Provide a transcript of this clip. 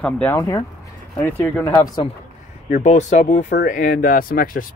Come down here. Underneath here, you're going to have your Bose subwoofer and some extra